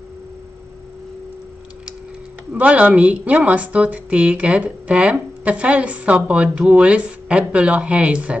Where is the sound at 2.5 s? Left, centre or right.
Centre.